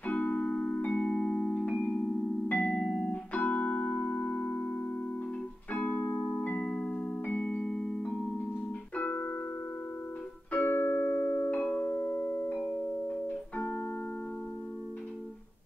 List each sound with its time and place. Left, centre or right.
0.0 s music: left
1.0 s music: centre
6.6 s music: centre
8.9 s music: left
10.5 s music: left
11.1 s music: left